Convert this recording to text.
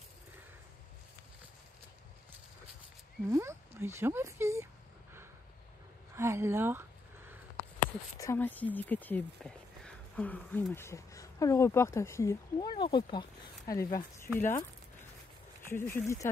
Bonjour ma fille. Alors, c'est ça ma fille dit que tu es belle. Oh, oui ma chérie. Elle repart ta fille. Oh, elle repart. Allez, va, celui-là. Je dis.